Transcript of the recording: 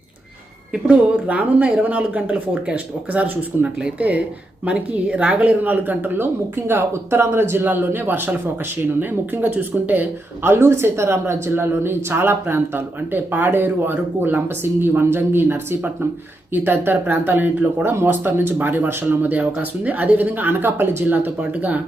ఇప్పుడు రానున్న 24 గంటల ఫోర్కాస్ట్ ఒక్కసారి చూసుకున్నట్లయితే మనకి రాగల 24 గంటల్లో ముఖ్యంగా ఉత్తరాంధ్ర జిల్లాల్లోనే వర్షాలు ఫోకస్ చేయనున్నాయి. ముఖ్యంగా చూసుకుంటే అల్లూరి సీతారామరాజు జిల్లాలోని చాలా ప్రాంతాలు అంటే పాడేరు, అరకు, లంబసింగి, వంజంగి, నర్సీపట్నం ఈ తదితర ప్రాంతాలన్నింటిలో కూడా మోస్తరు నుంచి భారీ వర్షాలు నమోదయ్యే అవకాశం ఉంది. అదేవిధంగా అనకాపల్లి జిల్లాతో పాటుగా